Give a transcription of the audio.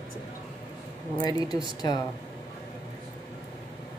Ready to stir.